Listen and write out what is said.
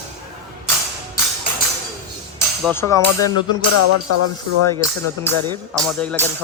দর্শক, আমাদের নতুন করে আবার চালান শুরু হয়ে গেছে নতুন গাড়ির। আমাদের এগুলা গাড়ি।